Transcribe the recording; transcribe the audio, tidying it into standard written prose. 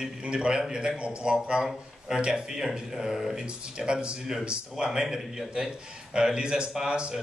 Une des premières bibliothèques où on va pouvoir prendre un café, être capable d'utiliser le bistrot à même la bibliothèque. Les espaces.